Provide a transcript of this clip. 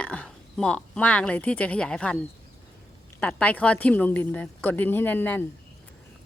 เหมาะมากเลยที่จะขยายพันธุ์ ตัดใต้ข้อทิ่มลงดินไปกดดินให้แน่นๆ